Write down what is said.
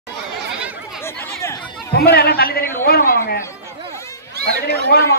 பொம்பளை எல்லாம் தள்ளி தள்ளி ஓரமா வாங்க, தள்ளி தள்ளி ஓரமா.